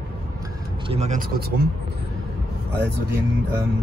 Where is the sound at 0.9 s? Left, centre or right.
Right.